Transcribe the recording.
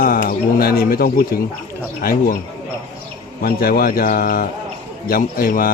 วงในนี่ไม่ต้องพูดถึงหายห่วง มั่นใจว่าจะ ย้ำเอ้ยมา